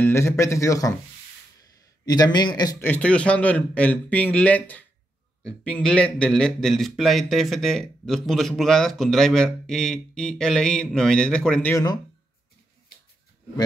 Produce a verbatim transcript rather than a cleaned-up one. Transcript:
S P treinta y dos H A M. Y también est- estoy usando el, el pin L E D, el pin L E D del, del display T F T dos punto ocho pulgadas con driver I L I noventa y tres cuarenta y uno.